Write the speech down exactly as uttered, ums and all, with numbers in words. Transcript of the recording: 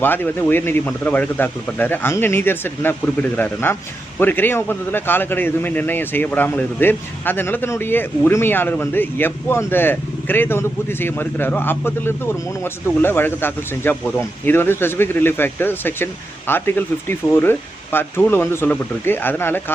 வாதி வந்து உயர்நீதிமன்றத்தில் வழக்கு தாக்கல் பண்ணுறாரு. அங்கே நீதியரசர் என்ன குறிப்பிடுகிறாருன்னா, ஒரு கிரைய ஒப்பந்தத்தில் காலக்கெடு எதுவுமே நிர்ணயம் செய்யப்படாமல் இருந்து அந்த நிலத்தினுடைய உரிமையாளர் வந்து எப்போ அந்த கிரயத்தை வந்து பூர்த்தி செய்ய மறுக்கிறாரோ அப்பத்திலிருந்து ஒரு மூணு வருஷத்துக்குள்ள வழக்கு தாக்கல் செஞ்சால் போதும். இது வந்து Specific Relief Act section article fifty four part டூவில் வந்து சொல்லப்பட்டிருக்கு. அதனால்.